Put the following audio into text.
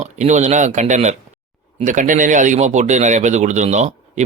இன்னும் கொஞ்சம்னா கண்டெய்னர், இந்த கண்டெய்னரே அதிகமாக போட்டு நிறைய பேருக்கு கொடுத்துருந்தோம்.